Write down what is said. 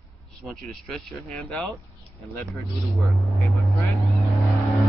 Just want you to stretch your hand out and let her do the work. Okay, my friend?